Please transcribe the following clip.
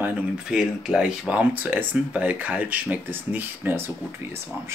Meinung empfehlen, gleich warm zu essen, weil kalt schmeckt es nicht mehr so gut, wie es warm.